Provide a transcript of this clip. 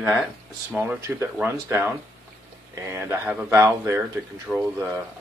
That, a smaller tube that runs down, and I have a valve there to control the